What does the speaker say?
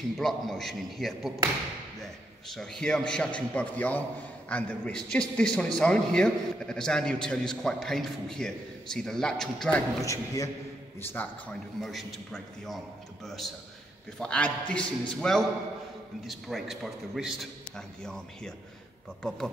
Block motion in here, there. So here I'm shattering both the arm and the wrist. Just this on its own here, as Andy will tell you, is quite painful here. See the lateral drag motion here is that kind of motion to break the arm, the bursa. But if I add this in as well, then this breaks both the wrist and the arm here.